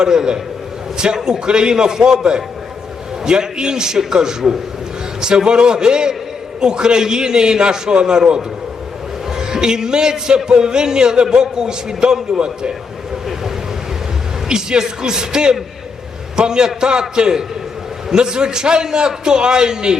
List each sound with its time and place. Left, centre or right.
0.0 s a man's voice: centre
5.2 s music: centre
14.4 s a man's voice: centre
16.3 s music: centre